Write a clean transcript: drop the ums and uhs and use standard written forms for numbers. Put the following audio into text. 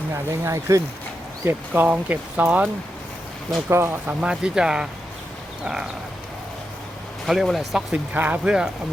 งานได้ง่ายขึ้น เก็บกอง เก็บซ้อน แล้วก็สามารถที่จะ เขาเรียกว่าอะไรสต็อกสินค้าเพื่ออำนวย